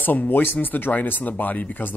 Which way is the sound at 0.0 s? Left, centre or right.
Left.